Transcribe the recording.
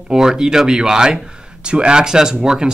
or EWI, to access work and